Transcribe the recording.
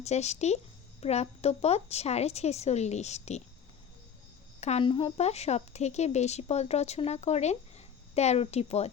50টি, প্রাপ্ত পদ 46.5টি। কাহ্নপা সবথেকে বেশি পদ রচনা করেন 13টি পদ।